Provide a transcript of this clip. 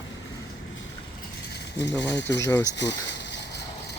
Ну, давайте вже ось тут.